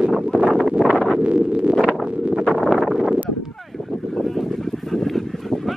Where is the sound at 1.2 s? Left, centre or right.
Right.